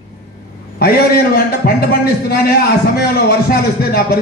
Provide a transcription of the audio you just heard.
అయ్యో నేను పంట పండిస్తున్నానే, ఆ సమయంలో వర్షాలు వస్తే నా పరిస్థితి.